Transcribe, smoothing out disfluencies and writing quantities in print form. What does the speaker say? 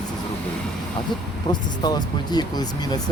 Це зробити. А тут просто сталася подія, коли зміна.